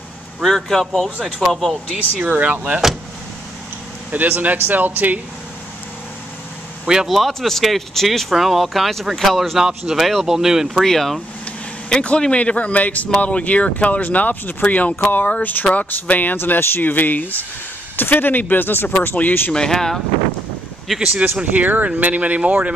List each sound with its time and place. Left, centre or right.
0.4 s speech: centre
2.2 s speech: right
2.6 s speech: centre
4.1 s speech: right
7.1 s speech: centre
10.8 s speech: centre
11.9 s speech: centre
19.5 s speech: centre
21.4 s speech: right